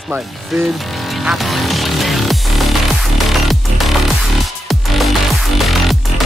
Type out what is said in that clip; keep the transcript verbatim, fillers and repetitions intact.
Mein Film ab.